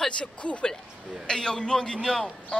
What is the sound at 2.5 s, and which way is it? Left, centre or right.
Speech, centre.